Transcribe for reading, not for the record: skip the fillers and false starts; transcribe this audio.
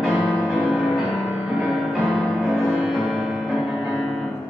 (no speech)